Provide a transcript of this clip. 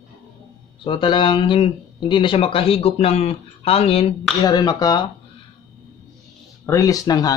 So talagang hindi na siya makahigop ng hangin, hindi na rin maka-release ng hangin.